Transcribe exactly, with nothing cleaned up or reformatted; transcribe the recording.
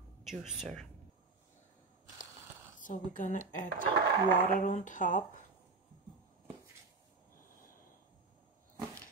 Juicer. So we're gonna add water on top.